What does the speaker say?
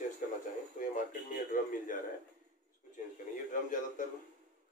Change करना चाहें तो ये मार्केट में ये ड्रम मिल जा रहा है, इसको चेंज करें। ये ड्रम ज़्यादातर।